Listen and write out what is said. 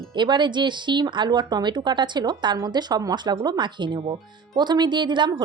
এবারে যে শিম, আলু আর টমেটো কাটা ছিল তার মধ্যে সব মশলাগুলো মাখিয়ে নেব। প্রথমে দিয়ে দিলাম।